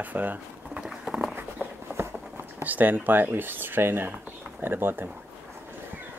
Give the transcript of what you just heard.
Have a standpipe with strainer at the bottom.